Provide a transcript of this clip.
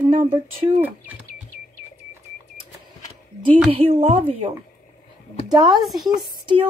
Number two, did he love you? Does he still